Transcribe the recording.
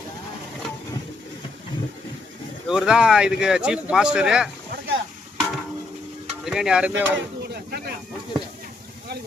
இவர் தான் இதுக்கு சீஃப் மாஸ்டரு. பிரியாணி அருமையாக வருது.